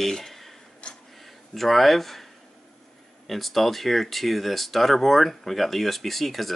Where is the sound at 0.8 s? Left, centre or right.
Centre.